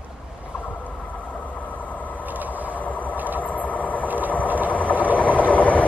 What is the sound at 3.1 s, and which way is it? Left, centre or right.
Vehicle, right.